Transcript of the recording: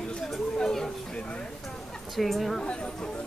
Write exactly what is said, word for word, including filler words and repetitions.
Sí.